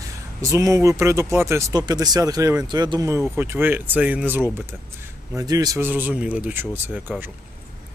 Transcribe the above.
З умовою передоплати 150 гривень, то я думаю, хоч ви це і не зробите. Надіюсь, ви зрозуміли, до чого це я кажу.